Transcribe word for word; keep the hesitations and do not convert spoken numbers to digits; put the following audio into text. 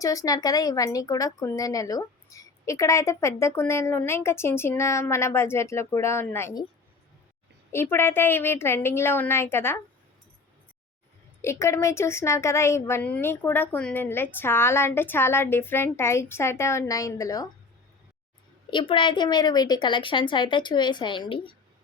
చూస్తున్నారు కదా, ఇవన్నీ కూడా కుందెనలు. ఇక్కడ అయితే పెద్ద కుందెనలు ఉన్నాయి, ఇంకా చిన్న చిన్న మన బడ్జెట్లో కూడా ఉన్నాయి. ఇప్పుడైతే ఇవి ట్రెండింగ్లో ఉన్నాయి కదా. ఇక్కడ మీరు చూస్తున్నారు కదా, ఇవన్నీ కూడా కుందెనలే. చాలా అంటే చాలా డిఫరెంట్ టైప్స్ అయితే ఉన్నాయి ఇందులో. ఇప్పుడైతే మీరు వీటి కలెక్షన్స్ అయితే చూసేసేయండి.